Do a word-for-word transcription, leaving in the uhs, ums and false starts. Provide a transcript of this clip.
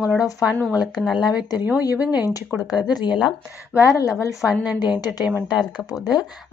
அவங்களோட ஃபன் உங்களுக்கு நல்லாவே தெரியும். இவங்க என்ட்ரி கொடுக்கறது ரியலாக வேறு level fun and என்டர்டெயின்மெண்ட்டாக இருக்க போது.